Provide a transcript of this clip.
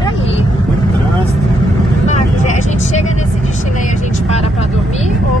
Aí. Muito trânsito. Marcos, a gente chega nesse destino aí, a gente para pra dormir ou